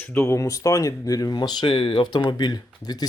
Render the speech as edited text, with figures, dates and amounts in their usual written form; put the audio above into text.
Чудовому стані. Автомобіль.